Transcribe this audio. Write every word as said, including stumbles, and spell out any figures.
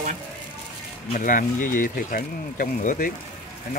Mình làm như vậy thì khoảng trong nửa tiếng.